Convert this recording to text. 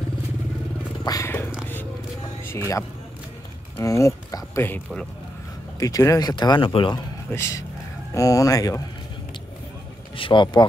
Wah, siap. Nguk kabeh, bolo. Videone wis kedawan, bolo. Wis ngono ya. Sapa?